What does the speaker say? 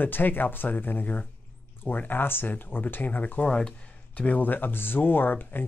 To take apple cider vinegar or an acid or betaine hydrochloride to be able to absorb and